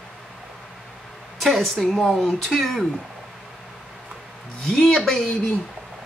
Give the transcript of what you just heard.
Testing 1, 2. Yeah, baby.